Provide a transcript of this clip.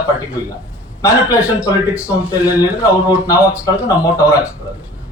ಪಾರ್ಟಿಗೂ ಇಲ್ಲ. Manipulation politics ಅಂತ ಹೇಳಿ ಹೇಳಿದ್ರೆ ಅವ್ರ ಓಟ್ ನಾವು ಹಾಕ್ಸ್ಕೊಳ್ಳೋದು, ನಮ್ಮ ಓಟ್ ಅವ್ರು ಹಾಕ್ಸ್ಕೊಳ್ಳೋದು.